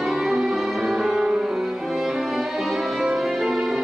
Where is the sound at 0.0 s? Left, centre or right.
Centre.